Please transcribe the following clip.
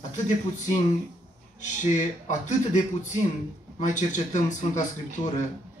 Atât de puțin și atât de puțin mai cercetăm Sfânta Scriptură.